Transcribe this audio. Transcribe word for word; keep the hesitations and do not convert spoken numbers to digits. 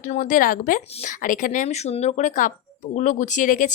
মধ্যে রাখবে। আর এখানে আমি সুন্দর করে কাপগুলো গুছিয়ে রেখেছি।